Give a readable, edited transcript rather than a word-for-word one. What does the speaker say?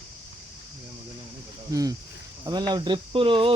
ಆಮೇಲೆ ನಾವು ಡ್ರಿಪ್ಪು.